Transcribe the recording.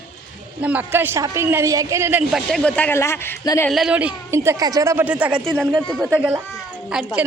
ನಮ್ಮ ಅಕ್ಕ ಶಾಪಿಂಗ್. ನಾನು ಯಾಕೆಂದರೆ ನಂಗೆ ಬಟ್ಟೆ ಗೊತ್ತಾಗಲ್ಲ. ನಾನು ಎಲ್ಲ ನೋಡಿ ಇಂಥ ಕಚಡ ಬಟ್ಟೆ ತಗೋತೀನಿ, ನನಗಂತೂ ಗೊತ್ತಾಗಲ್ಲ ಅದಕ್ಕೆ.